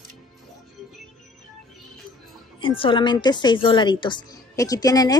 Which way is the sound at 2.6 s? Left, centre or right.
Centre.